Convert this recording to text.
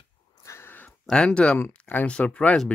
And I'm surprised.